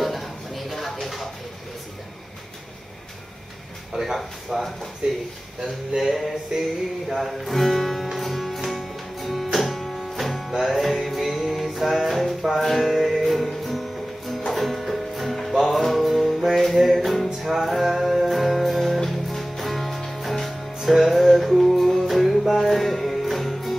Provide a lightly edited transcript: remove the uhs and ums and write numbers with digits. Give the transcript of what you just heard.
นะครับวันนี้จะมาตีคอร์ดเพลงทะเลสีดำ เอาเลยครับ3 4ทะเลสีดำ ไม่มีแสงไฟ มองไม่เห็นทาง เธอกลัวหรือไม่